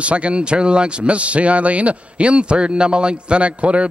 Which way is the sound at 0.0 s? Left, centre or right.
Right.